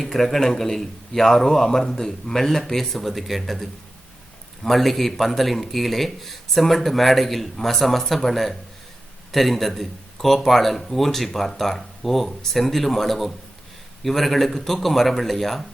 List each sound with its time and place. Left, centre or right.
0.0 s speech: centre